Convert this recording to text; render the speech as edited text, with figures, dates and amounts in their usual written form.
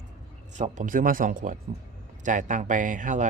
ผมซื้อมา 2 ขวด จ่ายตังไป